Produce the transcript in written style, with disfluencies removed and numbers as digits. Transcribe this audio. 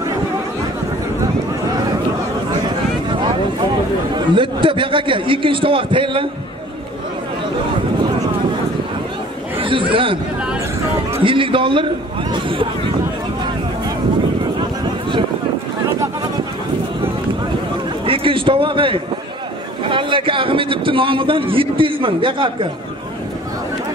Litta bu yoqqa kel, ikkinchi tovoq tayyorla. $550. Ikkinchi tovoq Allaka Ahmedovning nomidan 700 ming bu yoqqa kel.